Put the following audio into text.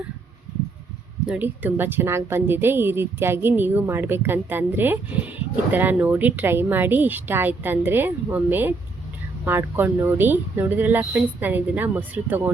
ನೋಡಿ, ತುಂಬ ಚೆನ್ನಾಗಿ ಬಂದಿದೆ. ಈ ರೀತಿಯಾಗಿ ನೀವು ಮಾಡಬೇಕಂತಂದರೆ ಈ ಥರ ನೋಡಿ ಟ್ರೈ ಮಾಡಿ. ಇಷ್ಟ ಆಯ್ತಂದರೆ ಒಮ್ಮೆ ಮಾಡ್ಕೊಂಡು ನೋಡಿ. ನೋಡಿದ್ರಲ್ಲ ಫ್ರೆಂಡ್ಸ್, ನಾನು ಇದನ್ನು ಮೊಸರು ತೊಗೊಂಡು.